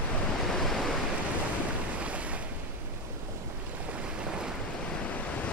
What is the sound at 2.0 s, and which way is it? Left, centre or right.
Waves, centre.